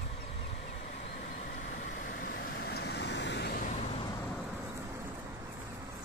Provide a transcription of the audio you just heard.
(no speech)